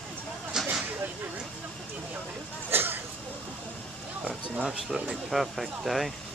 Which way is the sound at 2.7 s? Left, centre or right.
Right.